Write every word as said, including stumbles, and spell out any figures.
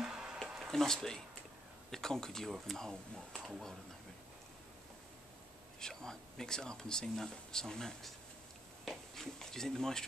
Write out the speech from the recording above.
They must be. They've conquered Europe and the whole, well, the whole world, haven't they, really? I might mix it up and sing that song next. Do you think the maestro